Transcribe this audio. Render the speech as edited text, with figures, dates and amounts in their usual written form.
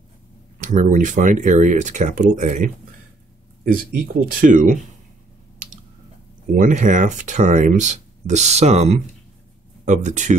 Remember, when you find area, it's capital A, is equal to 1/2 times the sum of the two.